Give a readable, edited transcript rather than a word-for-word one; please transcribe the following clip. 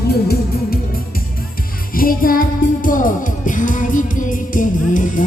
해가 뜨고 달이 뜰 때도.